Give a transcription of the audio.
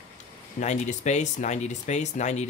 90 to space, 90 to space, 90 to